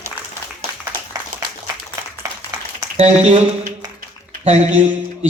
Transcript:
Thank you. Thank you.